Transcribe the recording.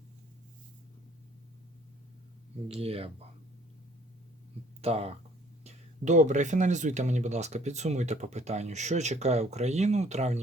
Геб. Так. Добре, фіналізуйте мені, будь ласка, підсумуйте по питанню, що чекає Україну у травні.